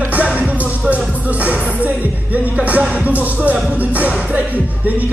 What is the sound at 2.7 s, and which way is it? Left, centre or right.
Music, right.